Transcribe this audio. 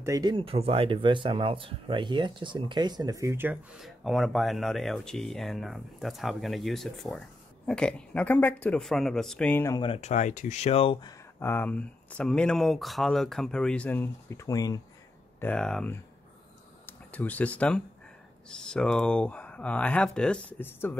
They didn't provide the VESA mount right here, just in case in the future I want to buy another LG, and that's how we're going to use it for. Okay, now come back to the front of the screen. I'm going to try to show some minimal color comparison between the two systems. So I have this. It's a